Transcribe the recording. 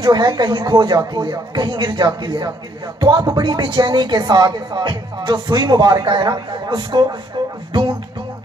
जो है कहीं खो जाती है, कहीं गिर जाती है, तो आप बड़ी बेचैनी के साथ जो सुई मुबारक है ना उसको ढूंढ।